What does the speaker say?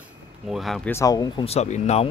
Ngồi hàng phía sau cũng không sợ bị nóng.